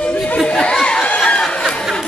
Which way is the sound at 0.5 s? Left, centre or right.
Centre.